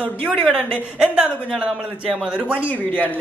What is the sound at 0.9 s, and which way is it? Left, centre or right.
A woman's voice, centre.